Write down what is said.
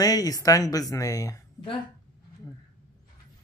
Неї і стань без неї. Да?